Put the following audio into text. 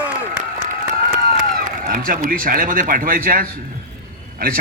आमच्या मुली शाळेमध्ये पाठवायच्या आणि.